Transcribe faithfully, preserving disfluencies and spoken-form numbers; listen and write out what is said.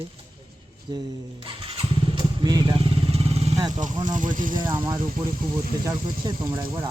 যে মেয়েটা, হ্যাঁ, তখন ও বলছে যে আমার উপরে খুব অত্যাচার করছে, তোমরা একবার।